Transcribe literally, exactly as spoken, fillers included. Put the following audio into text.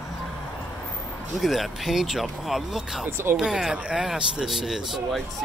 Look at that paint job. Oh, look how It's over the top. badass this is. With the white.